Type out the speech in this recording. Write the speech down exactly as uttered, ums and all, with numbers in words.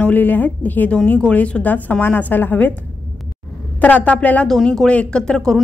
बनवलेले आहेत. हे दोन्ही गोळे सुद्धा समान असायला हवेत. तर आता आपल्याला दोन्ही गोळे एकत्र करून.